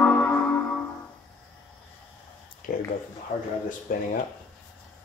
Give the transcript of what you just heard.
Okay, both of the hard drives are spinning up.